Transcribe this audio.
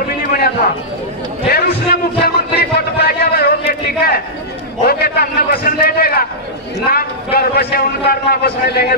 भी नहीं बना था। फिर उसने मुख्यमंत्री पद पा गया, भाई ओके ठीक है, ओके तो हमने बसन दे देगा ना, घर बसे उनका ना बसने देंगे।